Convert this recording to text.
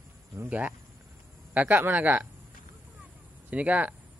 Enggak. Kakak mana, Kak? Sini, Kak.